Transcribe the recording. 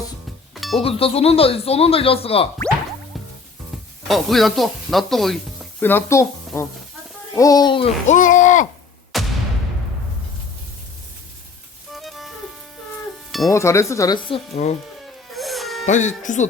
그다 쏟는다, 쏟는다, 이 자식아. 거기 놔둬, 놔둬, 거기. 거기 놔둬. 어. 잘했어, 잘했어. 다시 주워.